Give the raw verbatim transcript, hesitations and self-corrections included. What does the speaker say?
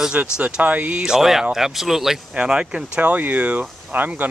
It's the Tyee style. Oh yeah, absolutely. And I can tell you, I'm going